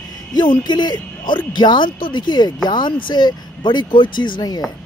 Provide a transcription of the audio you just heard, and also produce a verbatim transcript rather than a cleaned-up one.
ये उनके लिए। और ज्ञान तो देखिए, ज्ञान से बड़ी कोई चीज़ नहीं है।